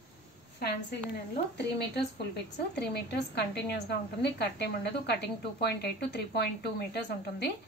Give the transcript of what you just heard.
Fancy లినెన్లో 3 meters full bits, 3 meters కంటిన్యూస్గా ఉంటుంది. Cut ఏమి ఉండదు. Cutting 2.8 to 3.2 meters ఉంటుంది.